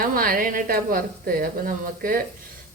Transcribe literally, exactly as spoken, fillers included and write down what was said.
മഴയാണ് കേട്ടോ പുറത്ത്. അപ്പം നമുക്ക്.